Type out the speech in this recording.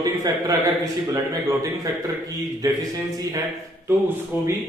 factor, अगर किसी blood में क्लोटिंग फैक्टर की डेफिशिएंसी है तो उसको भी